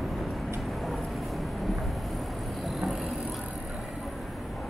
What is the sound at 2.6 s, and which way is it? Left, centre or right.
Vehicle, centre.